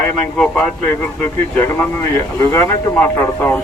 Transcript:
ఆయన ఇంకో పార్టీలో ఎగురుదూకి జగనన్నని అలుగానట్టు మాట్లాడుతూ.